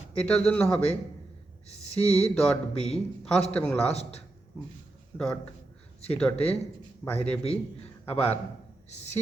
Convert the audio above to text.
এটার জন্য হবে C dot B first এবং last dot C dot A বাইরে বি, আবার সি।